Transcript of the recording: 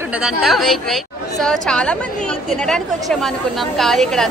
ఉండదంట. Wait wait. So చాలా మంది తినడానికి వచ్చామనుకున్నాం, కాదు ఇక్కడ.